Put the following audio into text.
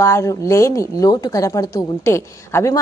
వారు లేని లోటు కనపడుతూ ఉంటే.